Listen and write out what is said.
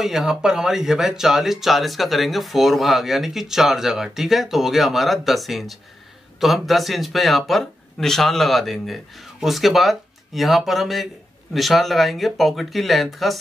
यहाँ पर हमारी हिप है 40, 40 का करेंगे 4 भाग, यानी कि 4 जगह, ठीक है। तो हो गया हमारा 10 इंच। तो हम 10 इंच पे यहाँ पर निशान लगा देंगे। उसके बाद यहाँ पर हम एक निशान लगाएंगे पॉकेट की लेंथ का।